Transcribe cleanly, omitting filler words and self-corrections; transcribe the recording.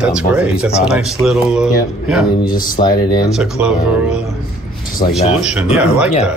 That's great. That's a nice little, yeah. And then you just slide it in. That's a clever just like solution. Yeah, I like that.